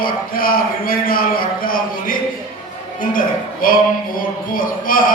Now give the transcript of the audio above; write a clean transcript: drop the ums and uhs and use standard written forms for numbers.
అక్షరాలు 24 అక్షరాలతోని ఉంటుంది. ఓం భూర్భువ స్వః.